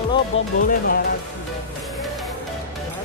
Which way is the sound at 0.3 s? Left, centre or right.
Left.